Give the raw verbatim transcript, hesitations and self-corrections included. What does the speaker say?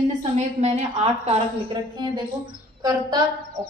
समेत मैंने आठ कारक लिख रखे हैं। देखो, कर्ता।